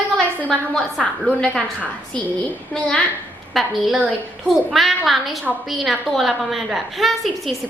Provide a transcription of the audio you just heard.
ก็เลยซื้อมาทั้งหมด 3 รุ่นด้วยกันค่ะ สีเนื้อแบบนี้เลย ถูกมากร้านใน Shopee นะ ตัวละประมาณแบบ 50-40